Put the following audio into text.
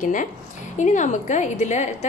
ഇനി നമുക്ക് ഇതിലത്തെ